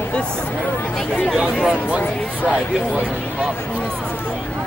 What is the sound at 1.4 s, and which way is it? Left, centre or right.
Speech, centre.